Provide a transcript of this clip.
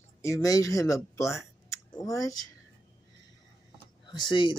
You made him a black... What? See,